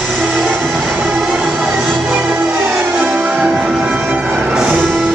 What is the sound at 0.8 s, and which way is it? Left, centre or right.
Music, centre.